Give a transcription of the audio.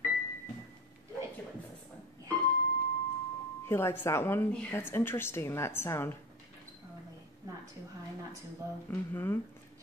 Do it. He likes this one. Yeah. He likes that one? Yeah. That's interesting, that sound. It's probably not too high, not too low. Mm-hmm.